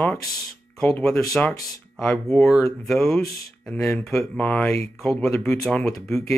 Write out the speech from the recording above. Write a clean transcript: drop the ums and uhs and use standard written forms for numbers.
Socks, cold weather socks. I wore those and then put my cold weather boots on with the boot.